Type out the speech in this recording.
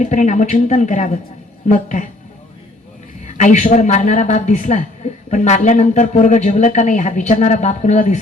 नामचिंतन करावं. मग काय, आयुष्यभर मारणारा बाप दिसला, पण मारल्यानंतर पोरग जेवलं का नाही हा विचारणारा बाप कोणाला दिसला?